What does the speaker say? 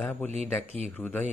ବୋଲି ଡାକି ହୃଦୟେ।